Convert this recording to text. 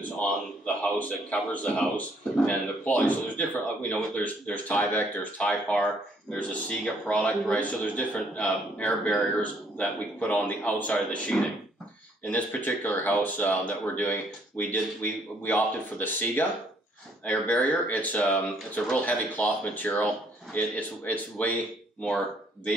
On the house that covers the house and the quality. So there's different, you know, there's Tyvek, there's Typar, there's a Siga product, right? So there's different air barriers that we put on the outside of the sheathing. In this particular house that we're doing, we opted for the Siga air barrier. It's a real heavy cloth material. It's way more